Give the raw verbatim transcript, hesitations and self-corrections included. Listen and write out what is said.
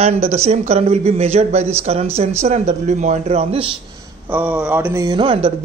And the same current will be measured by this current sensor, and that will be monitored on this uh, Arduino Uno, and that will